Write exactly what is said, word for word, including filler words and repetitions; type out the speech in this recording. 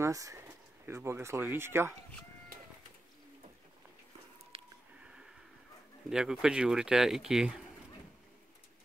Iš Bogusłaviškio. Dėkui, kad žiūrite. Iki.